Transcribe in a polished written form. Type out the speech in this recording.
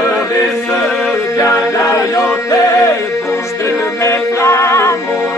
Fjala jote kushtë me flamur.